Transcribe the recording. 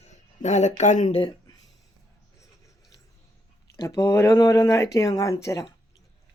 അലക്കാനുണ്ട്. അപ്പോൾ ഓരോന്നോരോന്നായിട്ട് ഞാൻ കാണിച്ചു തരാം.